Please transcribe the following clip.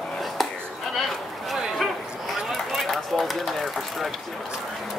Fastball's in there for strike two.